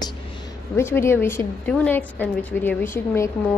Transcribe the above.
Which video we should do next and which video we should make more.